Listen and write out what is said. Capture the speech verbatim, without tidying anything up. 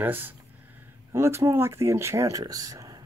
It looks more like the Enchantress.